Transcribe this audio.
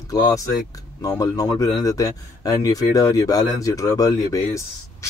Classic, normal, normal भी रहने देते हैं। एंड ये फेडर, ये बैलेंस, ये ट्रेबल, ये बेस।